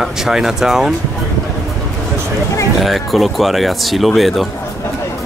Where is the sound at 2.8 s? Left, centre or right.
Centre.